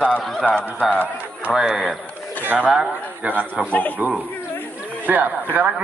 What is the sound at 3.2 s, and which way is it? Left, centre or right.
Speech, right.